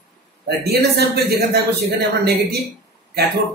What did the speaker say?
তাহলে DNA sample যেখানে থাকবে সেখানে আমরা নেগেটিভ ক্যাথোড।